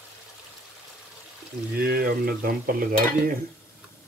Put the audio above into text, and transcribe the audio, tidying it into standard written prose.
ये हमने दम पर लगा दिए हैं।